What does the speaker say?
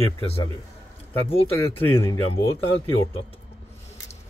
Gépkezelő. Tehát volt egy tréningem volt, tehát kioktattak.